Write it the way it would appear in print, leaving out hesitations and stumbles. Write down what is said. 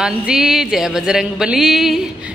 हाँ जी, जय बजरंग बली।